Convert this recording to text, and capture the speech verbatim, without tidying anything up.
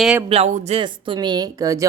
हे ब्लाउजेस तुम्ही.